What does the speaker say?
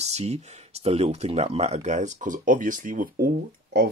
See, it's the little thing that matter, guys, because obviously with all of